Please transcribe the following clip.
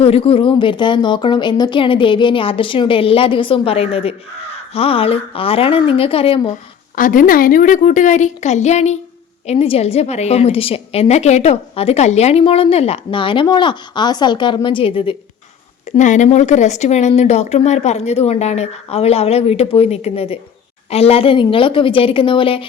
ഒരു കുറവും വരുത്താതെ നോക്കണം എന്നൊക്കെയാണ് ദേവയാനി ആദർശനോട് എല്ലാ ദിവസവും പറയുന്നത്. ആ ആള് ആരാണെന്ന് നിങ്ങൾക്കറിയാമോ? അത് നയനയുടെ കൂട്ടുകാരി കല്യാണി എന്ന് ജൽജ പറയും. മുത്തശ്ശൻ, എന്നാ കേട്ടോ, അത് കല്യാണി മോളൊന്നല്ല, നാനമോളാ ആ സൽക്കർമ്മം ചെയ്തത്. നയനമോൾക്ക് റെസ്റ്റ് വേണമെന്ന് ഡോക്ടർമാർ പറഞ്ഞതുകൊണ്ടാണ് അവൾ അവളെ വീട്ടിൽ പോയി നിൽക്കുന്നത്. അല്ലാതെ നിങ്ങളൊക്കെ വിചാരിക്കുന്ന പോലെ.